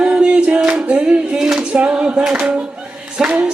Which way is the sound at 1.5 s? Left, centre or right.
Right.